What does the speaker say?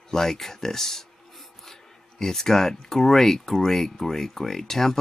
like this. It's got great, great, great, great tempo.